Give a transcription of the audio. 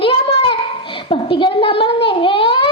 മോളെ, പട്ടികൾ നമ്മളെ നേരെ.